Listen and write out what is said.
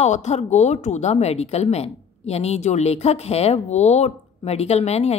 Author go to the medical man, यानी जो लेखक है वो मेडिकल मैन।